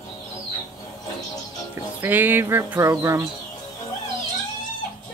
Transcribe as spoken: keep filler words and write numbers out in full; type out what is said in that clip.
His favorite program.